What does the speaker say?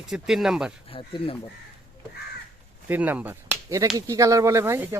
3 number. হ্যাঁ, 3 number. 3 number. এটা কি কি কালার বলে ভাই? এটা।